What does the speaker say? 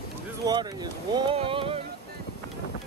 This water is warm.